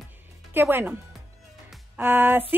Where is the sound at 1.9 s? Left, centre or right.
Right.